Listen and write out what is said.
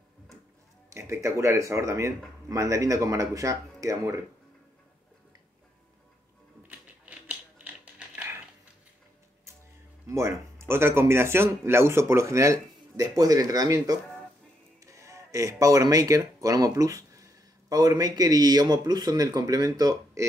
Espectacular el sabor también. Mandarina con maracuyá, queda muy rico. Bueno, otra combinación, la uso por lo general después del entrenamiento. Es Power Maker con Homo Plus. Power Maker y Homo Plus son el complemento.